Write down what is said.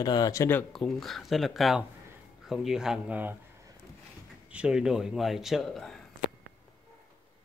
Là chất lượng cũng rất là cao, không như hàng trôi nổi ngoài chợ.